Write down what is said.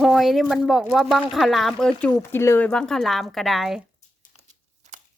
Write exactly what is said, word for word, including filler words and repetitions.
หอยนี่มันบอกว่าบังคลามเออจูบกินเลยบังคลามก็ได้